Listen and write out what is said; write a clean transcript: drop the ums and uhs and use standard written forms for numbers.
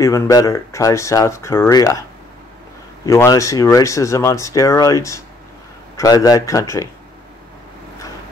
Even better, try South Korea. You want to see racism on steroids? Try that country.